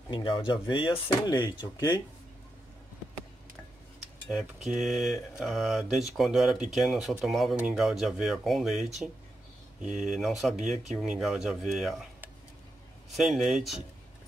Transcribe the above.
Mingau de aveia sem leite, ok? É porque desde quando eu era pequeno eu só tomava mingau de aveia com leite e não sabia que o mingau de aveia sem leite.